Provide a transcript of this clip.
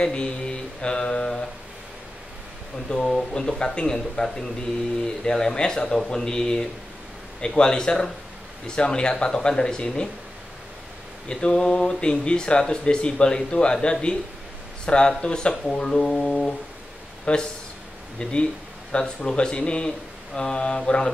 Di untuk cutting ya, untuk cutting di DLMS ataupun di equalizer bisa melihat patokan dari sini. Itu tinggi 100 desibel itu ada di 110 Hz. Jadi 110 Hz ini kurang lebih.